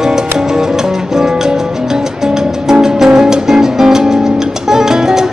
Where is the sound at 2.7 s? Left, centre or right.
Centre.